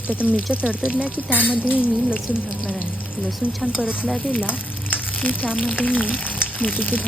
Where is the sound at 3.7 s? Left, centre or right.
Centre.